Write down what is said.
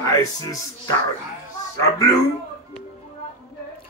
Icy skies are blue.